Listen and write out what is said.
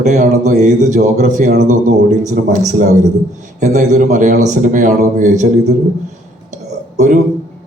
എവിടെയാണെന്നോ ഏത് ജോഗ്രഫി ആണെന്നോ ഒന്നും ഓഡിയൻസിന് മനസ്സിലാവരുത്. എന്നാൽ ഇതൊരു മലയാള സിനിമയാണോ എന്ന് ചോദിച്ചാൽ ഇതൊരു ഒരു